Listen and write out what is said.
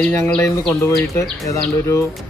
ഞങ്ങളുടെ നിന്ന് കൊണ്ടുപോയിട്ട് ഏതാണ്ട് ഒരു